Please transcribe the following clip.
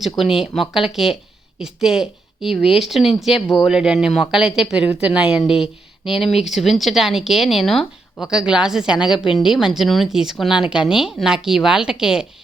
ఉంచుకుని మొక్కలకి ఇస్తే ఈ వేస్ట్ నుంచే బోలెడన్ని మొక్కలైతే పెరుగుతున్నాయండి. నేను మీకు చూపించడానికే నేను ఒక గ్లాసు శనగపిండి మంచి నూనె తీసుకున్నాను, కానీ నాకు ఇవాళకే.